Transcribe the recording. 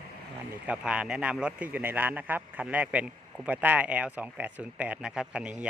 วันนี้ก็พาแนะนำรถที่อยู่ในร้านนะครับ คันแรกเป็นคูโบต้า L 2808นะครับคันนี้